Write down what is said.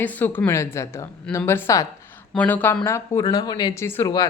सुख मिळत जातं. नंबर 7, मनोकामना पूर्ण होण्याची सुरुवात.